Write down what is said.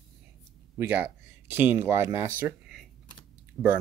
We got Keen Glidemaster, Burn